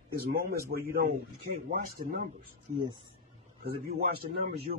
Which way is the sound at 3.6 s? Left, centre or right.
Right.